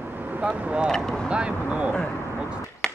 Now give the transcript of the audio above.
スタンプはナイフの持ち。